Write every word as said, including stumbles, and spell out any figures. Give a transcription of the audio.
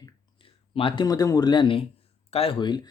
मातीमध्ये मुरल्याने काय होईल?